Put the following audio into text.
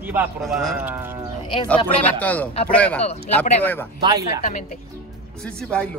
Aprueba. Es la prueba. Todo. Aprueba todo. La prueba. Baila. Exactamente. Sí, sí bailo.